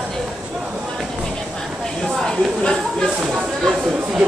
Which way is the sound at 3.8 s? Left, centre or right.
Centre.